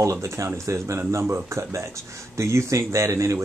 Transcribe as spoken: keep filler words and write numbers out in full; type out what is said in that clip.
Of the counties, there's been a number of cutbacks. Do you think that in any way